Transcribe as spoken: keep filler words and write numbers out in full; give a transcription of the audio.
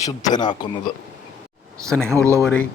വിശുദ്ധനാക്കുന്നത്. സ്നേഹമുള്ളവരെ.